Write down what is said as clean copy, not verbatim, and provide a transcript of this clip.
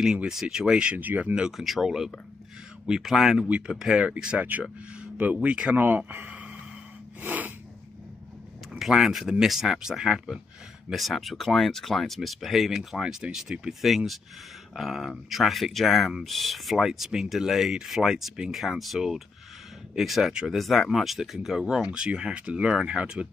Dealing with situations you have no control over. We plan, we prepare, etc. But we cannot plan for the mishaps that happen. Mishaps with clients, clients misbehaving, clients doing stupid things, traffic jams, flights being delayed, flights being cancelled, etc. There's that much that can go wrong, so you have to learn how to